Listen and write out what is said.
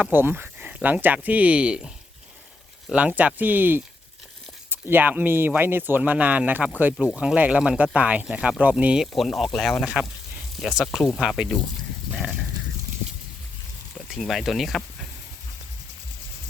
ผมหลังจากที่ อยากมีไว้ในสวนมานานนะครับ เคยปลูกครั้งแรกแล้วมันก็ตายนะครับ รอบนี้ผลออกแล้วนะครับ เดี๋ยวสักครู่พาไปดูนะฮะ เปิดทิ้งไว้ตัวนี้ครับ